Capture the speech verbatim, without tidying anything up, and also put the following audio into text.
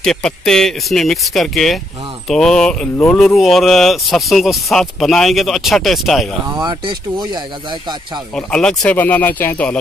के पत्ते इसमें मिक्स करके हाँ। तो लोलरू और सरसों को साथ बनाएंगे तो अच्छा टेस्ट आएगा। हाँ, टेस्ट वो ही आएगा, जायका अच्छा। और अलग से बनाना चाहें तो अलग।